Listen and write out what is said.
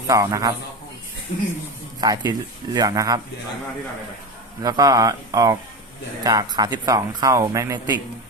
12นะครับ สายสีเหลืองนะครับ แล้วก็ออกจากขา 12 เข้า magnetic.